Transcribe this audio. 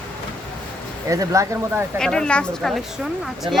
এই যে ব্ল্যাকের মধ্যে আরেকটা কালার, এটা লাস্ট কালেকশন আজকে।